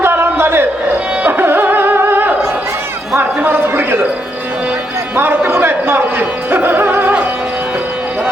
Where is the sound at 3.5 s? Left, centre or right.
Right.